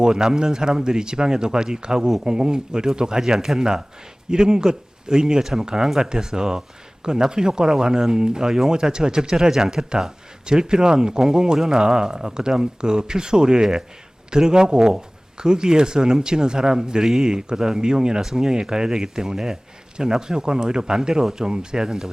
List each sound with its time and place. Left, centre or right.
0.0 s speech: centre